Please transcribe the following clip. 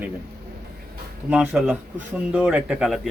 নেবেন। তো মাশাআল্লাহ খুব সুন্দর একটা কালার দিয়ে।